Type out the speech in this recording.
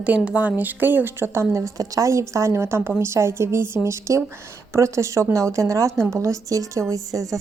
Один-два мішки, якщо там не вистачає, в загальному там поміщається 8 мішків, просто щоб на один раз не було стільки ось.